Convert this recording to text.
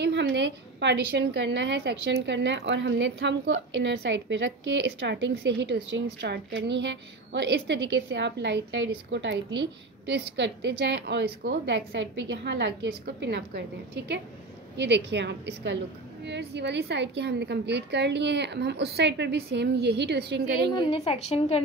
हमने पार्टीशन करना है, सेक्शन करना है और हमने थंब को इनर साइड पे रख के स्टार्टिंग से ही ट्विस्टिंग स्टार्ट करनी है। और इस तरीके से आप लाइट लाइट इसको टाइटली ट्विस्ट करते जाएं और इसको बैक साइड पे यहाँ ला के इसको पिन अप कर दें, ठीक है। ये देखिए आप इसका लुक। व्यूअर्स, ये वाली साइड के हमने कंप्लीट कर लिए हैं। अब हम उस साइड पर भी सेम यही ट्विस्टिंग करेंगे। हमने सेक्शन करना।